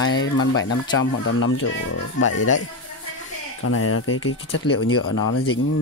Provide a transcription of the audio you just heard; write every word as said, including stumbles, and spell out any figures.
Man bảy năm trăm, khoảng tầm năm triệu bảy đấy. Con này là cái, cái, cái chất liệu nhựa nó, nó dính.